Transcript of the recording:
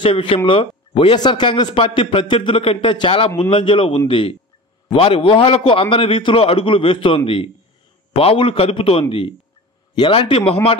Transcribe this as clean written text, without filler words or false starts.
విషయంలో వైఎస్ఆర్ కాంగ్రెస్ పార్టీ ప్రత్యర్థుల కంటే చాలా ముందంజలో ఉంది. వారి ఊహలకు అందని రీతిలో అడుగులు వేస్తోంది, పావులు కదుపుతోంది. ఎలాంటి మొహమాట.